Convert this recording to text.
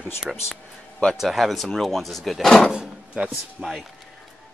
Strips. But having some real ones is good to have. That's my